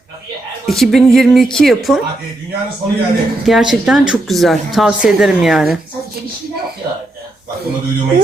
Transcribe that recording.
2022 yapım. Hadi dünyanın sonu geldi. Gerçekten çok güzel. Tavsiye ederim yani. Sadece bir şeyler okuyordu. Bak bunu duyduğuma.